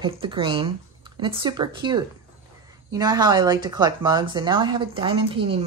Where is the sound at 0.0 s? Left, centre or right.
Centre.